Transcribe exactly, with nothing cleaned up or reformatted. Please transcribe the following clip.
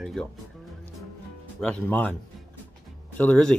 There you go. Rest is mine. So there is a